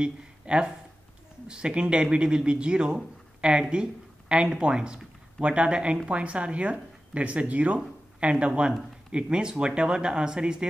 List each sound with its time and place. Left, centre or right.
0.0 s speech: centre